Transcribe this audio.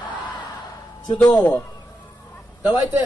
Чудово. Давайте.